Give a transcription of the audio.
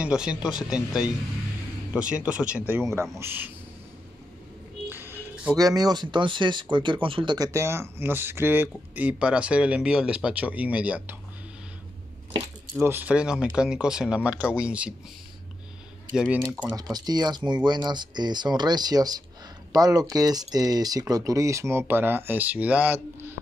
270 y 281 gramos. Ok amigos, entonces cualquier consulta que tengan nos escribe y para hacer el envío al despacho inmediato. Los frenos mecánicos en la marca Winzip ya vienen con las pastillas muy buenas, son recias para lo que es cicloturismo, para ciudad.